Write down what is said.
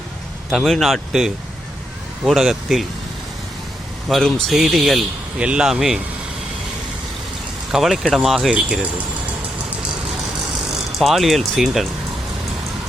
தமிழ்நாட்டு ஊடகத்தில் வரும் செய்திகள் எல்லாமே கவலைக்கிடமாக இருக்கிறது. பாலியல் சீண்டல்.